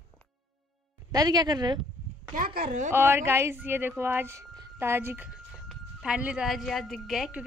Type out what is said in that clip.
दादी क्या कर रहे हो? क्या कर रहे हो? और गाइस ये देखो आज दादाजी फाइनली दादाजी आज दिख गए, क्योंकि।